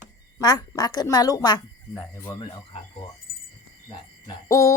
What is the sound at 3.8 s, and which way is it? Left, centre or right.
Hoot, centre.